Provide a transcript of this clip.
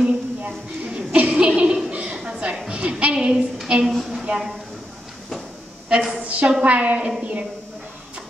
Yeah. I'm sorry. Anyways, and yeah, that's show choir and theater.